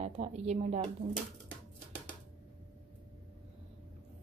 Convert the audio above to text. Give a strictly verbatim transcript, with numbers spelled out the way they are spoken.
था, ये मैं डाल दूँगी।